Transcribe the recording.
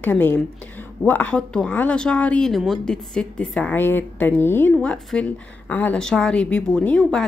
كمان، واحطه على شعري لمدة 6 ساعات تانيين، واقفل على شعري ببونيه. وبعد.